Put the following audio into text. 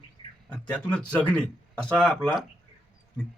आणि त्यातूनच जगणे असा आपला.